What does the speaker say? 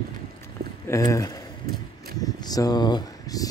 So.